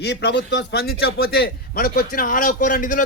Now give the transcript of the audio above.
ఈ ప్రభుత్వం స్పందించకపోతే మనకు వచ్చిన ఆరో కూర నిధులు.